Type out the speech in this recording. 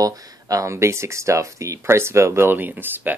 Basic stuff, the price, availability, and specs.